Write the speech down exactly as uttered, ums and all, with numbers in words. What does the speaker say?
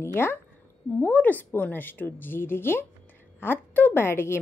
ಮೂರು ಸ್ಪೂನಷ್ಟು ಜೀರಿಗೆ, ಹತ್ತು ಬ್ಯಾಡಗಿ.